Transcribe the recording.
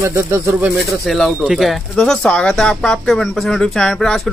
में 10-10 रुपए metre sell out होता है। ठीक है दोस्तों, स्वागत है आपका आपके मनपसंद यूट्यूब चैनल पर। आज के।